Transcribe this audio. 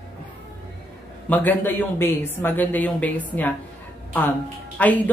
Maganda yung base. Maganda yung base niya. I